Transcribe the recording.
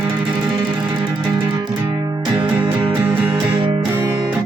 (no speech)